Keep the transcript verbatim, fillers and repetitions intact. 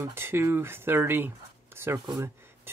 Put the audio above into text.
two thirty, circle the